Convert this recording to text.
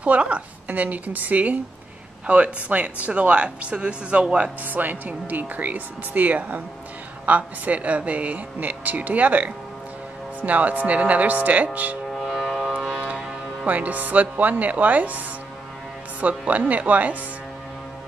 Pull it off, and then you can see how it slants to the left. So this is a left slanting decrease. It's the opposite of a knit two together. So now let's knit another stitch. I'm going to slip one knitwise, slip one knitwise,